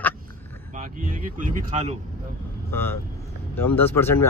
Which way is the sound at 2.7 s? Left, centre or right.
Centre.